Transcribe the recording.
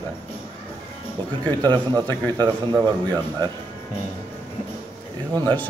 Bakırköy tarafında, Ataköy tarafında var uyanlar. Onlar.